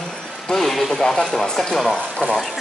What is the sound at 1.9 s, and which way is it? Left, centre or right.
Speech, left.